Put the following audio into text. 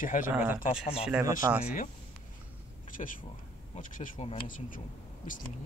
شي حاجة بعدا قاصحة، ما شي لعبه قاصحة. اكتشفوها وتكتشفوها معنا نتوما. بسم الله.